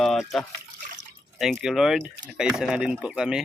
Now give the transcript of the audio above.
Thank you, Lord. Nakaisa na din po kami.